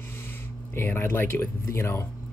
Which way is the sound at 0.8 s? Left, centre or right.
Left.